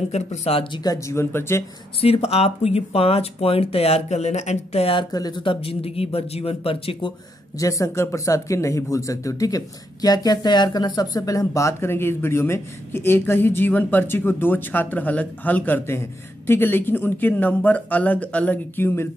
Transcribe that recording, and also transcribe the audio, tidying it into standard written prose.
शंकर प्रसाद जी का जीवन परिचय। सिर्फ आपको ये 5 पॉइंट तैयार कर लेना एंड तैयार कर लेते हो तो आप जिंदगी भर जीवन परिचय को जयशंकर प्रसाद के नहीं भूल सकते हो। ठीक है, क्या क्या तैयार करना, सबसे पहले हम बात करेंगे इस वीडियो में कि एक ही जीवन परिचय को 2 छात्र हल करते हैं, ठीक है, लेकिन उनके नंबर अलग अलग क्यों मिलते।